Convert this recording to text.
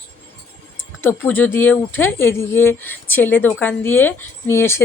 তো পুজো দিয়ে উঠে এদিকে ছেলে দোকান দিয়ে নিয়ে এসে।